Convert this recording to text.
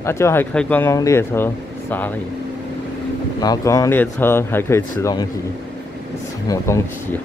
啊，就还开观光列车，傻眼。然后观光列车还可以吃东西，什么东西啊？